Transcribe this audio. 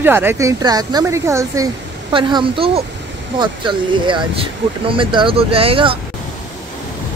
जा रहा है कहीं ट्रैक ना मेरे ख्याल से, पर हम तो बहुत चल लिए आज, घुटनों में दर्द हो जाएगा।